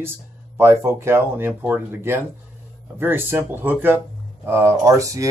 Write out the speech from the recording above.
by Focal and imported again. A very simple hookup. RCA.